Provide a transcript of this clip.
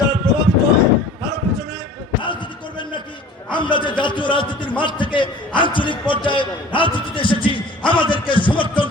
প্রভাবিত হয়ে কারো পিছনে রাজনীতি করবেন নাকি? আমরা যে জাতীয় রাজনীতির মাঠ থেকে আঞ্চলিক পর্যায়ে রাজনীতিতে এসেছি, আমাদেরকে সমর্থন।